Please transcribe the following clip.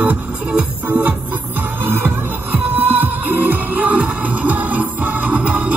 지금 이 순간 세상을 노래해. 그래요 날 사랑해.